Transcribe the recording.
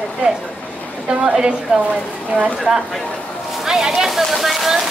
て、とても嬉しく思いました。はい、ありがとうございます。